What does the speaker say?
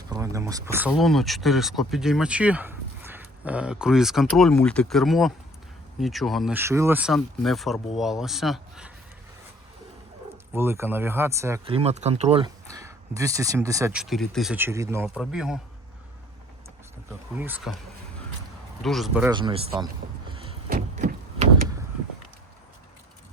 Пройдемось по салону. 4 склопідіймачі, круїз-контроль, мультикермо. Нічого не шилося, не фарбувалося. Велика навігація, клімат-контроль, 274 тисячі рідного пробігу. Ось така куліска. Дуже збережений стан.